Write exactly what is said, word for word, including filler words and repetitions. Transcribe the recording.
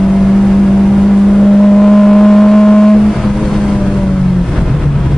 (no speech)